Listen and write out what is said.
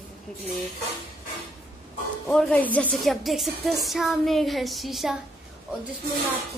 के लिए। और गाइस जैसे कि आप देख सकते हैं सामने एक है शीशा, और जिसमें मैं आपको